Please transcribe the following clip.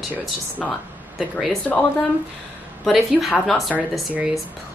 It's just not the greatest of all of them. But if you have not started this series,